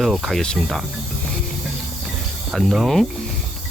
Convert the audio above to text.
하겠습니다. 안녕.